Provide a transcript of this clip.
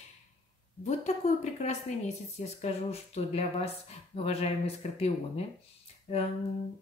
Вот такой прекрасный месяц, я скажу, что для вас, уважаемые скорпионы.